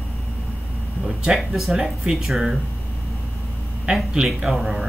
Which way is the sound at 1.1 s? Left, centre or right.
Centre.